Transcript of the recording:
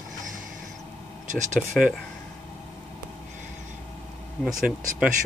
Just to fit. Nothing special.